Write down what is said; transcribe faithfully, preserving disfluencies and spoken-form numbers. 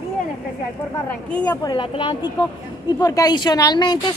En especial por Barranquilla, por el Atlántico y porque adicionalmente